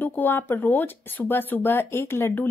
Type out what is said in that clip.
को आप रोज सुबह सुबह एक लड्डू।